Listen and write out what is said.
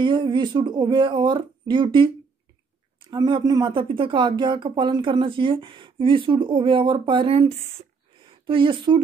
We should obey our duty. हमें अपने माता पिता का आज्ञा का पालन करना चाहिए। We should obey our parents. तो ये शुड।